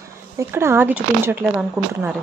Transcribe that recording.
ఎక్కడ ఆగి చూపించట్లేదు అనుకుంటున్నారు.